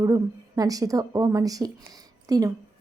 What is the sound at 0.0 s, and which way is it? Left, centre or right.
A woman's voice, centre.